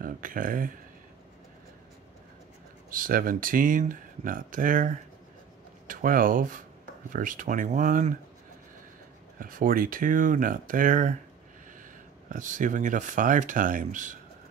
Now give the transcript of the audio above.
Okay. 17, not there. 12, reverse 21. 42, not there. Let's see if we can get a 5 times.